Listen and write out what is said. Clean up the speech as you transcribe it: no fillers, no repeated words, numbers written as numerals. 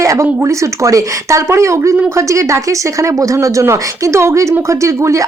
এবং গুলি শুট করে। তারপরেই অগ্রিজ মুখার্জিকে ডাকে সেখানে বোঝানোর জন্য, কিন্তু অগ্রিজ মুখার্জির গুলি